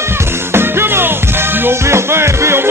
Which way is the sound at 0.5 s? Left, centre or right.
Right.